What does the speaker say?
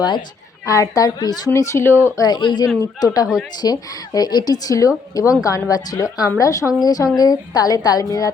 আওয়াজ। আর তার পেছনে ছিল এই যে নৃত্যটা হচ্ছে, এটি ছিল এবং গান বাজছিল। আমরা সঙ্গে সঙ্গে তালে তাল।